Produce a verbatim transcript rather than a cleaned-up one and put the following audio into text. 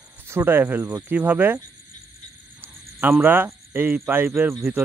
ছুটায় ফেলবো। কিভাবে? আমরা এই পাইপের ভিতরে।